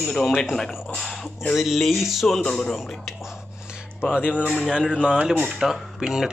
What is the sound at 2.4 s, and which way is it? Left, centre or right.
Speech, centre.